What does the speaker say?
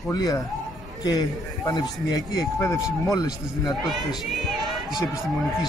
Σχολεία και πανεπιστημιακή εκπαίδευση με όλες τις δυνατότητες της επιστημονικής.